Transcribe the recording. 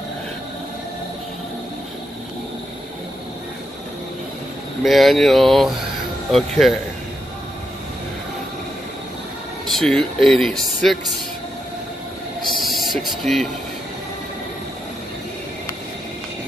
Manual, okay. 286, 60.